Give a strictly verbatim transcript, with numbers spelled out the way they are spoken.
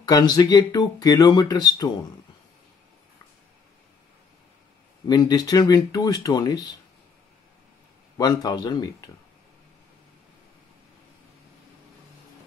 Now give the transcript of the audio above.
Consecutive kilometer stone mean distance between two stone is one thousand meter.